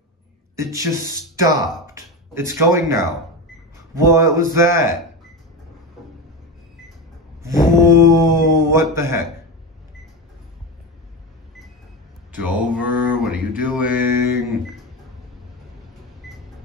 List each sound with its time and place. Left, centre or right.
0.6 s speech: centre
7.8 s speech: centre
12.4 s mantra: centre
16.2 s a sound: centre